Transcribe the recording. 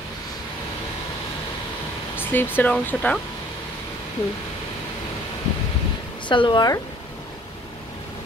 স্লিভসের অংশটা, সালোয়ার।